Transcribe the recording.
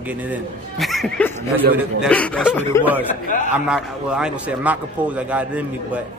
Getting it in. That's what it was. I'm not, well, I ain't gonna say I'm not composed. I got it in me, but.